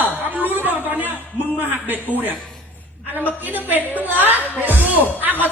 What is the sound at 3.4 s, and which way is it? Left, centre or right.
Speech, right.